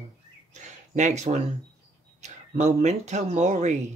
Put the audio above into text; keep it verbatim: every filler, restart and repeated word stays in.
Next one. Memento Mori.